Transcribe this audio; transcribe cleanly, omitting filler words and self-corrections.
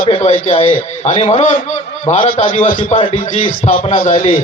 पेटवायची आहे. आणि म्हणून भारत आदिवासी पार्टीची स्थापना झाली.